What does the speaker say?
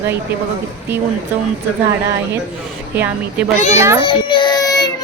इथे बघा किती उंच उंच झाडं आहेत. हे आम्ही इथे बसलेलो.